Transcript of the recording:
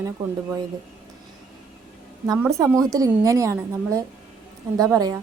കൊണ്ടുപോയത്. നമ്മുടെ സമൂഹത്തിൽ ഇങ്ങനെയാണ്. നമ്മൾ എന്താ പറയുക.